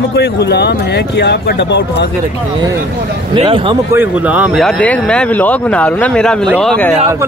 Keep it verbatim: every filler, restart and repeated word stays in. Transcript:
हम कोई गुलाम है कि आपका डब्बा उठा के रखे? नहीं, हम कोई गुलाम है। यार देख, मैं व्लॉग बना रहा हूँ ना, मेरा व्लॉग है यार।